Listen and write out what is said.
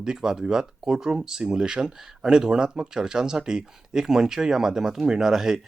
बौद्धिक वादविवाद, courtroom simulation आणि धोरणात्मक चर्चांसाठी एक मंच या माध्यमातून मिळणार आहे.